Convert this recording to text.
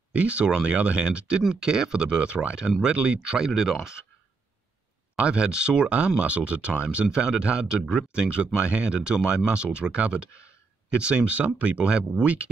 Esau, on the other hand, didn't care for the birthright and readily traded it off. I've had sore arm muscles at times and found it hard to grip things with my hand until my muscles recovered. It seems some people have weak